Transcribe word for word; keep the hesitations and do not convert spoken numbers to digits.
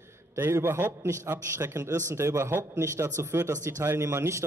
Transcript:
Der überhaupt nicht abschreckend ist und der überhaupt nicht dazu führt, dass die Teilnehmer nicht